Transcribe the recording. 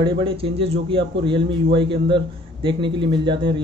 बड़े बड़े चेंजेस जो कि आपको Realme UI के अंदर देखने के लिए मिल जाते हैं।